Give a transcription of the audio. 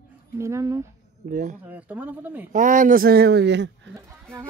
Mira, no. Bien. Vamos a ver, toma una foto mía. Ah, no se ve muy bien.